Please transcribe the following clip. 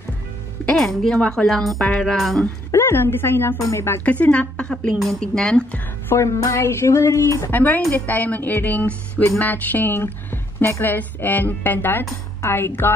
Ayan, ginawa ko lang parang, wala lang, design lang for my bag. Kasi napaka-plain yan tignan. For my jewelries, I'm wearing this diamond earrings with matching necklace and pendant. I got